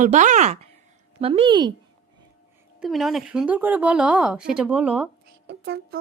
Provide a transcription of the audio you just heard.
বলবা মাম্মি, তুমি না অনেক সুন্দর করে বলো, সেটা বলো।